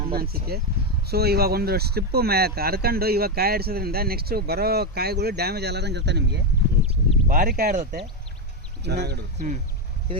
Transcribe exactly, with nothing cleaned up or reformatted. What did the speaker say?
ನನ್ನ ಅನಿಸಿಕೆ. ಸೊ ಇವಾಗ ಒಂದು ಸ್ಟ್ರಿಪ್ಪು ಹರ್ಕೊಂಡು ಇವಾಗ ಕಾಯಿ ಆಡಿಸೋದ್ರಿಂದ ನೆಕ್ಸ್ಟ್ ಬರೋ ಕಾಯಿಗಳು ಡ್ಯಾಮೇಜ್ ಆಗ್ಲಾರ್ದಂಗೆ ಇರ್ತದೆ ನಿಮಗೆ. ಹ್ಞೂ ಸರ್. ಭಾರಿ ಕಾಯಿ ಇರ್ತತೆ. ಚೆನ್ನಾಗಿ. ಹ್ಞೂ. ಇದು.